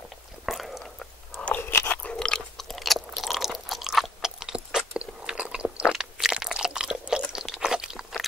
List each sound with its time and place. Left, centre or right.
0.5 s biting: centre
1.4 s crunch: left
2.0 s chewing: centre